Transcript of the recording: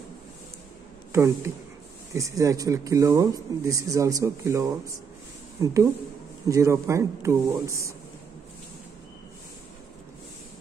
20. This is actually kilo ohms, this is also kilo ohms into 0.2 volts.